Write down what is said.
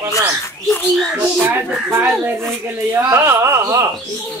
प्रणाम। पाइ रहि गेलै। हां हां हां।